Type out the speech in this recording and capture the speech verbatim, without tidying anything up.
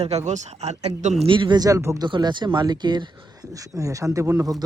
কাগজ আর একদম নির্ভেজাল ভোগ দখলে আছে, মালিকের শান্তিপূর্ণ ভোগ।